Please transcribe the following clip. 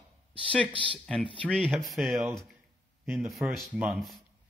6 and 3 have failed in the first month.